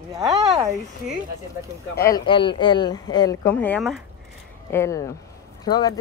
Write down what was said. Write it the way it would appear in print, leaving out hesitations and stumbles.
Ay, sí. ¿Cómo se llama? El Robert.